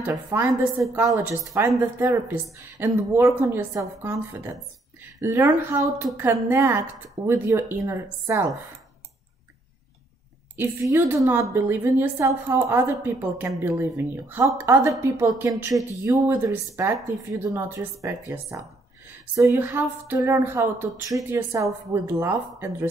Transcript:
Find the psychologist, find the therapist, and work on your self-confidence. Learn how to connect with your inner self. If you do not believe in yourself, how other people can believe in you? How other people can treat you with respect if you do not respect yourself? So you have to learn how to treat yourself with love and respect.